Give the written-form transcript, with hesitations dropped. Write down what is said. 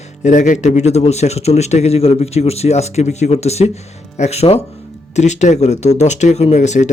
এর আগে একটা ভিডিওতে বলছি 140 টাকা কেজি করে বিক্রি করছি, আজকে বিক্রি করতেছি 130 টাকা করে, তো 10 টাকা কমে গেছে। এটা।